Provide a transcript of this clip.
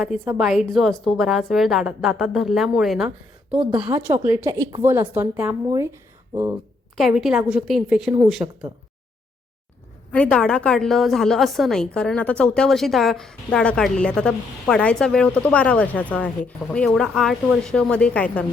तिचा बाईट जो असतो बराच वेळ दातात धरल्यामुळे ना तो 10 चॉकलेटच्या इक्वल असतो आणि त्यामुळे कॅव्हिटी लागू शकते, इन्फेक्शन होऊ शकतं. आणि दाढा काढलं झालं असं नाही, कारण आता चौथ्या वर्षी दाढा काढलेल्या आहेत. आता पडायचा वेळ होता तो 12 वर्षाचा आहे, मग एवढा 8 वर्षमध्ये काय करणार?